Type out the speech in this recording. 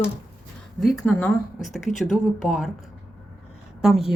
Вікна на ось такий чудовий парк. Там є.